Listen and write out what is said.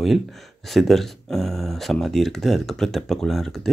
கோயில், சித்தர் சமாதி இருக்குது. அதுக்கப்புறம் தெப்பக்குளம் இருக்குது.